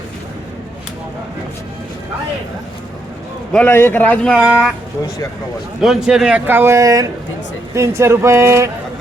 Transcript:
बोला एक राजमा. 251. 251. 300 रुपये.